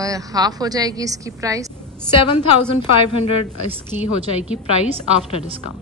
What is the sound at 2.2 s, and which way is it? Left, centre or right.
A woman's voice, centre.